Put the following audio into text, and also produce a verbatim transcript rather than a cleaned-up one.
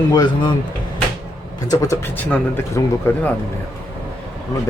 거에서는 반짝반짝 빛이 났는데 그 정도까지는 아니네요. 물론.